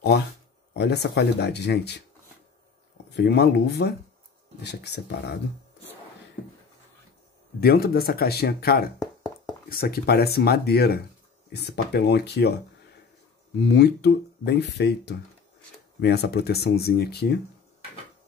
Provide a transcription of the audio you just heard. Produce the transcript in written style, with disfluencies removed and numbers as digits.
Ó, olha essa qualidade, gente. Veio uma luva. Deixa aqui separado. Dentro dessa caixinha, cara, isso aqui parece madeira. Esse papelão aqui, ó. Muito bem feito. Vem essa proteçãozinha aqui.